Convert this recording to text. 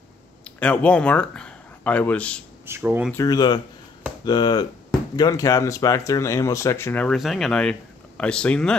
At Walmart, I was scrolling through the gun cabinets back there in the ammo section and everything, and I seen